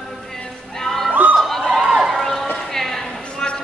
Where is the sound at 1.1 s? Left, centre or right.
Right.